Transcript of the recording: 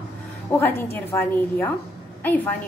وغادي ندير فانيليا، اي.